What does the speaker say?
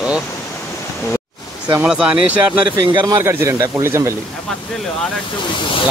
നമ്മളെ Saneesh ചേട്ടനൊരു finger mark അടിച്ചിട്ടുണ്ട് പുള്ളിച്ചമ്പല്ലി.